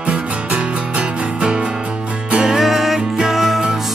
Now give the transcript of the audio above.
There goes.